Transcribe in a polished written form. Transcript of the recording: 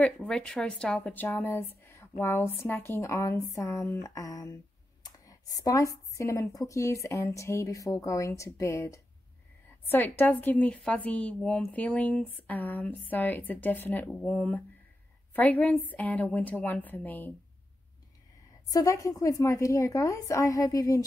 Retro style pajamas while snacking on some spiced cinnamon cookies and tea before going to bed. So it does give me fuzzy, warm feelings. So it's a definite warm fragrance and a winter one for me. So that concludes my video, guys. I hope you've enjoyed.